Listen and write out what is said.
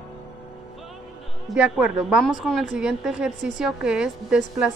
De acuerdo, vamos con el siguiente ejercicio, que es desplazamiento.